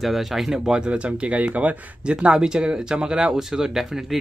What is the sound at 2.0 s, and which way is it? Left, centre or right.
Speech, right.